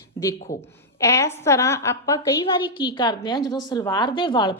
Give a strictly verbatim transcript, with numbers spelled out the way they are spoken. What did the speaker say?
دیکھو، اس طرح آپاں کئی واری کی کردے آ، جدوں سلوار دے ول۔